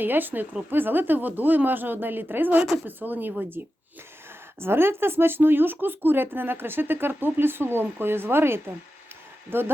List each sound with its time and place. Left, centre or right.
0.0 s a woman's voice: right
4.6 s speech: right